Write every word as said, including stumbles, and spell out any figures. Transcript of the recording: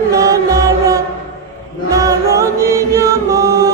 Nna, nara, nara onyinye m.